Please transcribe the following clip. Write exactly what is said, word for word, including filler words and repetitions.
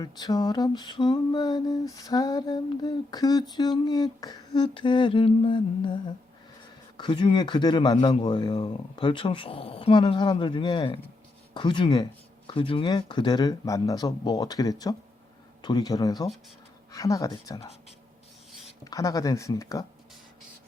별처럼 수많은 사람들 그 중에 그대를 만나. 그 중에 그대를 만난 거예요. 별처럼 수많은 사람들 중에 그 중에 그 중에 그대를 만나서 뭐 어떻게 됐죠? 둘이 결혼해서 하나가 됐잖아. 하나가 됐으니까.